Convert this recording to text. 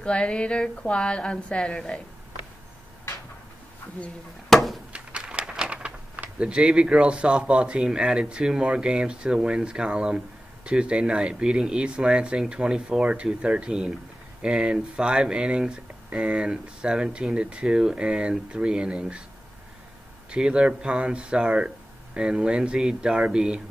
Gladiator Quad on Saturday. The JV girls softball team added 2 more games to the wins column Tuesday night, beating East Lansing 24-13 in 5 innings and 17-2 in 3 innings. Taylor Ponsart and Lindsay Darby